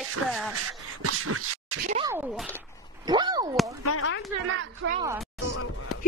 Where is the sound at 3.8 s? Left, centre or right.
Left.